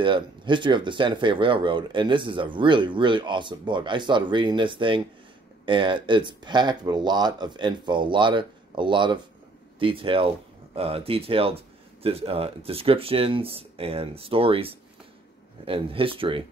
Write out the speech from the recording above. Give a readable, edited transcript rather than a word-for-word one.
The history of the Santa Fe Railroad, and this is a really, really awesome book. I started reading this thing, and it's packed with a lot of info, a lot of detailed descriptions and stories and history.